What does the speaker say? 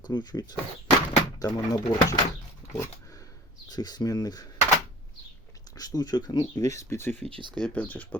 Вкручується. Там он наборчик вот цих сменных штучек. Ну, вещь специфическая. Опять же,